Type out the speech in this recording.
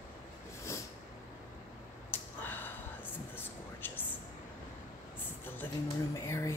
Oh, isn't this gorgeous? This is the living room area.